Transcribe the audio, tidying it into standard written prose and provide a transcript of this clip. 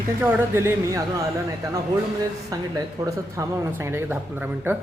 चिकनची ऑर्डर दिली मी, अजून आलं नाही. त्यांना होल्डमध्ये सांगितलं आहे, थोडंसं थांबा म्हणून सांगितलं की 10-15 मिनटं.